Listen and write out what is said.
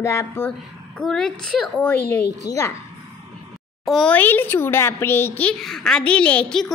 ചൂടാപ്പോൾ കുറച്ച് ഓയിൽ ഒഴിക്കുക. ഓയിൽ ചൂടായപ്പോഴേക്ക് അതിലേക്ക്.